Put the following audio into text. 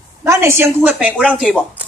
咱的身躯的病有人提无？